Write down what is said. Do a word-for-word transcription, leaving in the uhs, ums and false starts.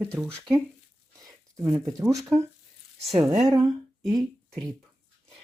Петрушки. Тут у мене петрушка, селера і кріп.